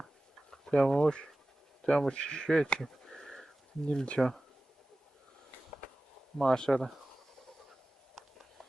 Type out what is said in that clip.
Temuś. Temuś się świeci. Nilcio. Maszer.